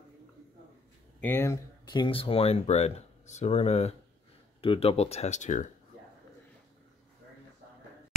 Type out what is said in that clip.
And King's Hawaiian bread. So we're gonna do a double test here.